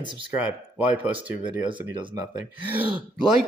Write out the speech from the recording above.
And subscribe. Why he posts 2 videos and he does nothing. Like.